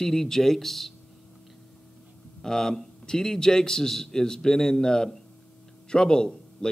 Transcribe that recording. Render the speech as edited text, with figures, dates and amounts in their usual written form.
T.D. Jakes. T.D. Jakes has been in trouble.